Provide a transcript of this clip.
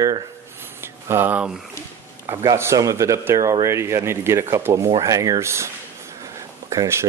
I've got some of it up there already. I need to get a couple of more hangers. I'll kind of show